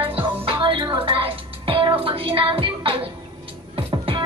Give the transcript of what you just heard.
O baka lumabas. Pero pag sinabi